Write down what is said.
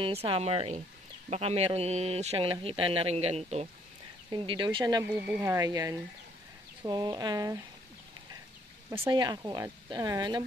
Samar eh. Baka meron siyang nakita na rin ganito. Hindi daw siya nabubuhayan. So, masaya ako at.